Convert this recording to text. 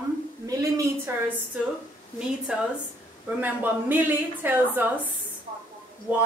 Millimeters to meters. Remember, milli tells us 1.